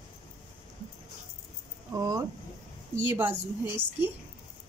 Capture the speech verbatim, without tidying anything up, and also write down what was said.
और ये बाजू है इसकी।